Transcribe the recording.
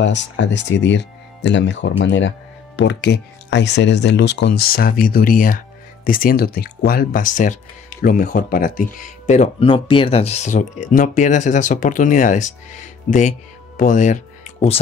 Vas a decidir de la mejor manera, porque hay seres de luz con sabiduría diciéndote cuál va a ser lo mejor para ti. Pero no pierdas esas oportunidades de poder usar.